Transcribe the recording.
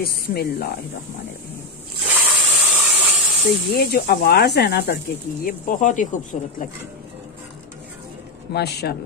बिस्मिल्लाहिर्रहमानिर्रहीम। तो ये जो आवाज़ है ना तड़के की, ये बहुत ही खूबसूरत लगती है माशाअल्लाह।